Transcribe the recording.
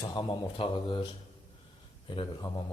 Hamam otağıdır. Belə bir hamam.